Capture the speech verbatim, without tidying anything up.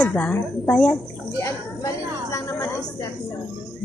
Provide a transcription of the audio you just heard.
Ba? Bayad? Hindi, maliliit lang naman ang step.